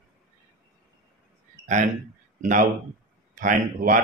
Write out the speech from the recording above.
And now find what.